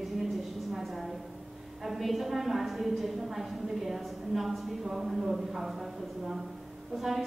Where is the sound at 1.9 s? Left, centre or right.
Centre.